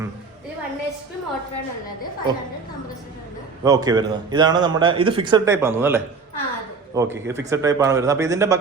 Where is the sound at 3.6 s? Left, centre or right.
Centre.